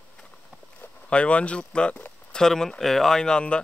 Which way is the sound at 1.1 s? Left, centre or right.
Left.